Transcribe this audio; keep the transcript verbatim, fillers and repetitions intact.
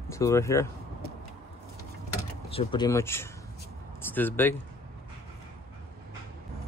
Two over here. So pretty much it's this big.